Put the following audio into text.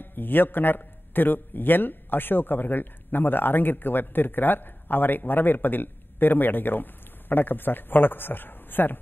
இயக்குனர் திரு எல் அசோக் அவர்கள் நமது அரங்கிற்கு வந்திருக்கிறார். அவரை வரவேற்பதில் பெருமை அடைகிறோம். வணக்கம் சார். வணக்கம் சார். சார்.